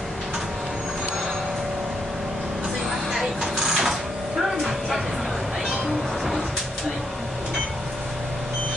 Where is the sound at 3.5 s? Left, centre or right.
Centre.